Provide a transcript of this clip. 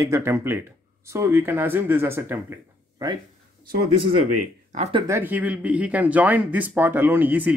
Make the template. So we can assume this as a template, right? So this is a way. After that, he can join this part alone easily.